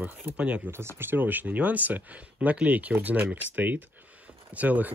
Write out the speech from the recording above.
Ну, понятно, транспортировочные нюансы. Наклейки от Dynamic State. Целых